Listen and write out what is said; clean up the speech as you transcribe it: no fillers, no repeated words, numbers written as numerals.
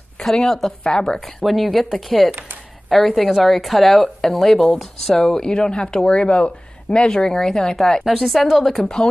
Cutting out the fabric. When you get the kit, everything is already cut out and labeled, so you don't have to worry about measuring or anything like that. Now she sends all the components.